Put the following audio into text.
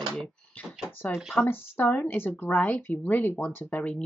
You. So Pumicestone is a grey if you really want a very